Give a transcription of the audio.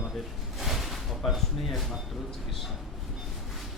আমাদের অপারেশনই একমাত্র চিকিৎসা।